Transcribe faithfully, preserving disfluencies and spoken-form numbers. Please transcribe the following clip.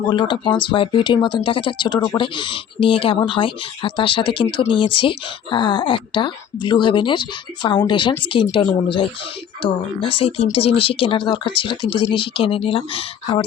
বললো ওটা ponds white বিউটির মতন, দেখা যাক ছোটোর ওপরে নিয়ে কেমন হয়। আর তার সাথে কিন্তু নিয়েছি একটা ব্লু হেভেনের foundation skin tone অনুযায়ী। তো ব্যাস, এই তিনটে জিনিসই কেনার দরকার ছিল, তিনটে জিনিসই কিনে নিলাম। আবার।